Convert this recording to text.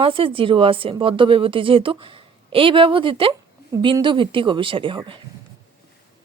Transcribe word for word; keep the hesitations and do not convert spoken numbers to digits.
আছে, জিরো আছে, বদ্ধ ব্যবধি যেহেতু, এই ব্যবধিতে বিন্দু ভিত্তিক অভিসারী হবে।